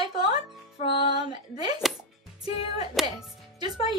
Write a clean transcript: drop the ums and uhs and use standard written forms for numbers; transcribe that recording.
iPhone from this to this just by